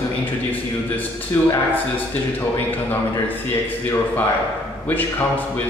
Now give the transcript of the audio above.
To introduce you this 2-axis digital inclinometer CX05, which comes with